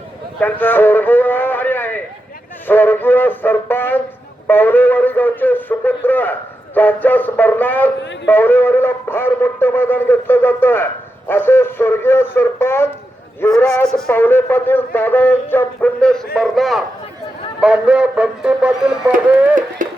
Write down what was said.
त्यांचं आभारी आहे. स्वर्गीय सरपंच, पावलेवाडी गावचे सुपुत्र, ज्यांच्या स्मरणात पावलेवाडीला फार मोठं मैदान घेतलं जातं, असे स्वर्गीय सरपंच युवराज पावले पाटील दादा यांच्या पुण्य स्मरणात मान्य बंटी पाटील पागे.